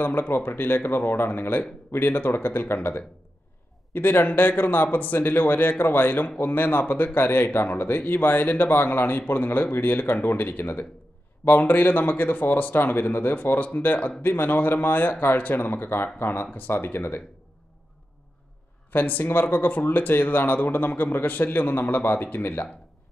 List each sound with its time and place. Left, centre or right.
0.0 s speech: left
18.9 s speech: left